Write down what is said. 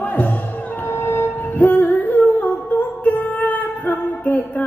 เห็นลูกตุ๊กแกทำเกะกะ